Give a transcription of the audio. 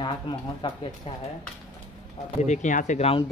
यहाँ का माहौल काफ़ी अच्छा है। और ये देखिए यहाँ से ग्राउंड।